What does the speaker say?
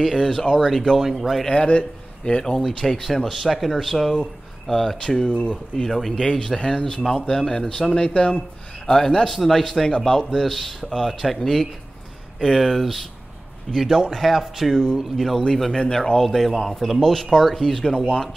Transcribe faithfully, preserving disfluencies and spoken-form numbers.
Is already going right at it. It only takes him a second or so uh, to, you know, engage the hens, mount them, and inseminate them. Uh, and that's the nice thing about this uh, technique is you don't have to, you know, leave him in there all day long. For the most part, he's gonna want